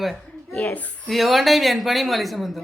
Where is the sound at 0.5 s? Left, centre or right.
Left.